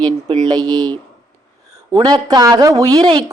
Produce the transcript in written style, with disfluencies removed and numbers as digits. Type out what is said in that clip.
என் பிள்ளையே. உனக்காக உயிரை